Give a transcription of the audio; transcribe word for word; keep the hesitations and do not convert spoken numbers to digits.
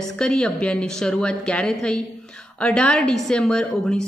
લશ્કરી અભિયાનની શરૂઆત ક્યારે થઈ? અઢાર ડિસેમ્બર ઓગણીસો.